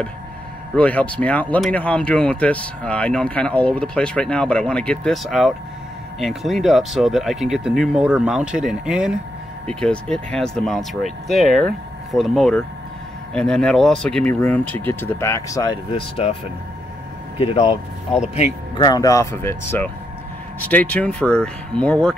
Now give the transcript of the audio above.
Really helps me out. Let me know how I'm doing with this. I know I'm kind of all over the place right now, but I want to get this out and cleaned up so that I can get the new motor mounted and in, because it has the mounts right there for the motor. And then that'll also give me room to get to the back side of this stuff and get it all the paint ground off of it. So stay tuned for more work.